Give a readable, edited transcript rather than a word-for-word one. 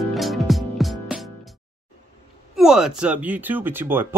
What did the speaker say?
What's up, YouTube? It's your boy